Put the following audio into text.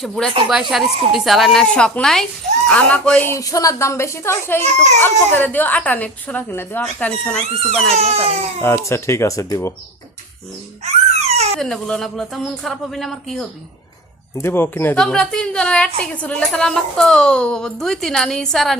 বুড়াতি বয়সে আর স্কুটি চালানোর শখ নাই। আমাকে ওই সোনার দাম বেশি তো, সেই একটু অল্প করে দিও, আটানে সোনা কিনে দিও, আটানি সোনার কিছু বানাই দিও তাহলে। আচ্ছা ঠিক আছে, দিব। জন্য বলো না, বলো তো মন খারাপ হবে না আমার কি হবে? দিব, কিনে দিব। তোমরা তিনজনের একটা কিছু নিলে তাহলে আমার তো 2-3 আনি 4 আনি।